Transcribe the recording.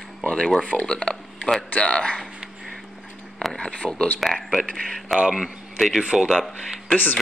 Well, they were folded up, but I don't know how to fold those back, but they do fold up. This is